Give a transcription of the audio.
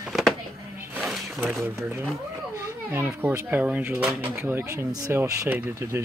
Regular version. And of course, Power Rangers Lightning Collection Cel Shaded Edition.